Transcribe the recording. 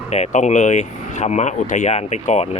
แต่ต้องเลยธรรมอุทยานไปก่อนนะ